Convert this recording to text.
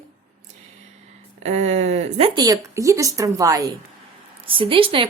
Знаєте, як їдеш в трамваї, сидиш на